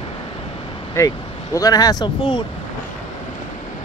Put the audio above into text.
Hey, we're gonna have some food.